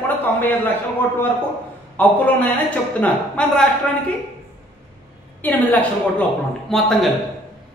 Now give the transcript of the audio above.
కూడా 95 లక్షల కోట్ల వరకు అప్పులు ఉన్నాయని చెప్తున్నారు. మన రాష్ట్రానికి 8 లక్షల కోట్ల అప్పులు ఉన్నాయి మొత్తం కలిపి.